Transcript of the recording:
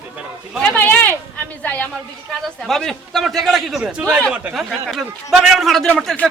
এ ভাই, এই, আমি যাই, আমার দিকে কাজ আছে। ভাবি, তোমার টাকাটা কি করবে? চুরাই তোমার টাকা। ভাবি, আমার ভাড়া দিলে আমার।